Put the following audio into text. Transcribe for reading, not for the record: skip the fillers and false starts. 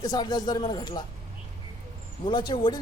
ते 10:30 दरम्यान घडला. मुलाचे वडील.